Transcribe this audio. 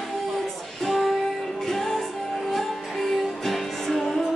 It's hard 'cause I love you so.